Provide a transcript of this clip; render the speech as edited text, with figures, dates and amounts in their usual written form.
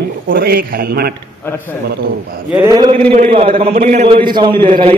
और एक हेलमेट। अच्छा, बताओ। ये देख लो कितनी बड़ी बात है, कंपनी ने कोई डिस्काउंट नहीं दे रखा।